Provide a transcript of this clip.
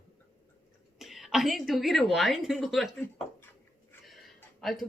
아니, 독일에 와 있는 것 같은. 아니,